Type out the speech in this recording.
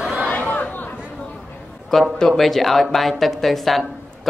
គាត់ទោះបីជាឲ្យបាយទឹកទៅសត្វ។